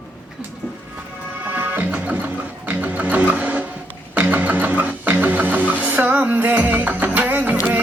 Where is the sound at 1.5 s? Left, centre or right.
Right.